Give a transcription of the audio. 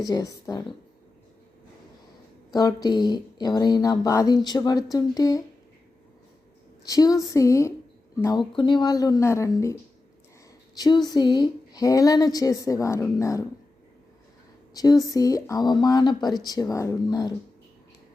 చేస్తాడు. కాబట్టి ఎవరైనా బాధించబడుతుంటే చూసి నవ్వుకునే వాళ్ళు ఉన్నారండి, చూసి హేళన చేసేవారు ఉన్నారు, చూసి అవమానపరిచేవారు ఉన్నారు.